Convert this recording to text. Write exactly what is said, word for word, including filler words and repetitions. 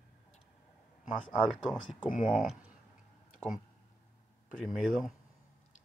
Más alto, así como comprimido.